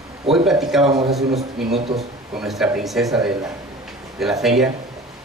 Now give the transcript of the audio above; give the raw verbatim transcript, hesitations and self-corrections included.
Hoy platicábamos hace unos minutos con nuestra princesa de la, de la feria.